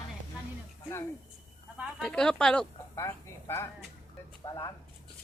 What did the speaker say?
ไทเกอร์เข้าไปลูก ป้านี่ป้า balance.